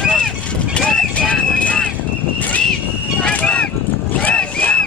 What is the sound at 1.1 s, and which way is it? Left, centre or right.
Horse, left.